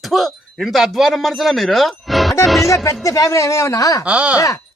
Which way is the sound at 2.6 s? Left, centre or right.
Left.